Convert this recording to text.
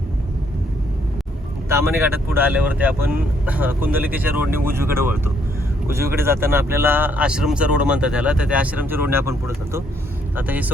ताम्हिणी घाटात पुढे आल्यावरती आपण कुंडलिकेच्या रोडने उजवीकडे वळतो. उजवीकडे जाताना आपल्याला आश्रमचा रोड म्हणतात त्याला, तर त्या आश्रमच्या रोडने आपण पुढे जातो. आता हे.